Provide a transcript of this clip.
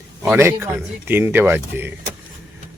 অনেকক্ষণ, 3টে বাজছে।